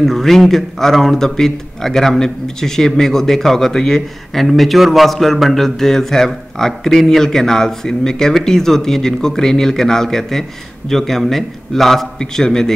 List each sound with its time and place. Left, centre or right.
0.0 s a man's voice: centre